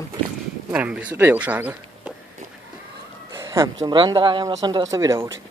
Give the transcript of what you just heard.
Nem biztos, de jó sárga. Nem tudom, rendereljam le szerintem ezt a videót.